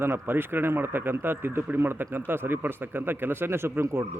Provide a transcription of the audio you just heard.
ಅದನ್ನು ಪರಿಷ್ಕರಣೆ ಮಾಡ್ತಕ್ಕಂಥ, ತಿದ್ದುಪಡಿ ಮಾಡ್ತಕ್ಕಂಥ, ಸರಿಪಡಿಸ್ತಕ್ಕಂಥ ಕೆಲಸನೇ ಸುಪ್ರೀಂ ಕೋರ್ಟ್ದು.